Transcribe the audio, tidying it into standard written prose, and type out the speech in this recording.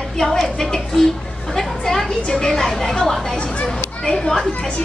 表演，这特技。或者讲知影以前伫来到外台时阵，第一歌戏开始。